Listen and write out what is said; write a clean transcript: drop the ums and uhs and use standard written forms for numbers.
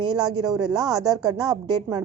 ಮೇಲಾಗಿರೋರೆಲ್ಲ ಆಧಾರ್ ಕಾರ್ಡ್ನ ಅಪ್ಡೇಟ್.